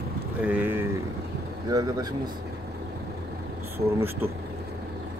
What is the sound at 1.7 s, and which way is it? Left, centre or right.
Speech, centre.